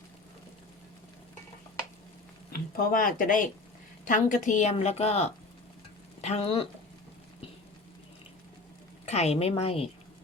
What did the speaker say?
เพราะว่าจะได้ ทั้งกระเทียมแล้วก็ ทั้ง ไข่ไม่ไหม้